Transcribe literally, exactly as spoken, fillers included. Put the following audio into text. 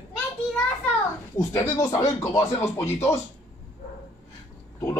¡Mentiroso! ¿Ustedes no saben cómo hacen los pollitos? Tú no.